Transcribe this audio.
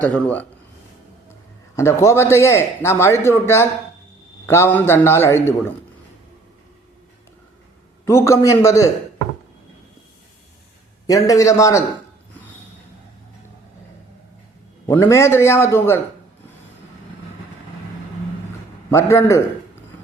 சொல்லுவார். அந்த கோபத்தையே நாம் அழித்து விட்டால் காமம் தன்னால் அழிந்துவிடும். தூக்கம் என்பது இரண்டு விதமானது. ஒன்றுமே தெரியாமல் தூங்கல், மற்றொன்று.